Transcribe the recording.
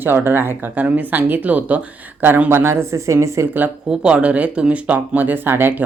Order आहे का? कारण मी सांगितलं होतं, कारण बनारसी सेमी सिल्कला खूप ऑर्डर आहे, तुम्ही स्टॉकमध्ये साड्या ठेवा.